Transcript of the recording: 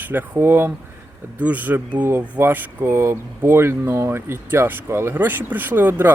Шляхом. Дуже було важко, больно і тяжко, але гроші прийшли одразу.